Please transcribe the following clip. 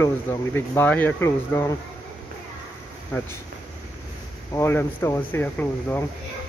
Closed down. The big bar here closed down. That's all them stores here closed down.